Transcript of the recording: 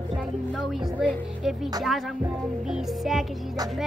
Now you know he's lit. If he dies, I'm gonna be sad 'cause he's the best.